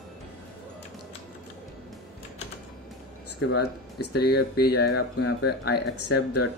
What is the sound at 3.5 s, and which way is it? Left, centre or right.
Speech, left.